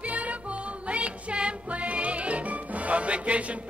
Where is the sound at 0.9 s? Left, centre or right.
Right.